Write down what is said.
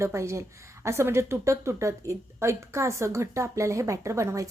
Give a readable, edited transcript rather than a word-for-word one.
पाहिजे. असं म्हणजे तुटत तुटत इतकं असं घट्ट आपल्याला हे बॅटर बनवायचं.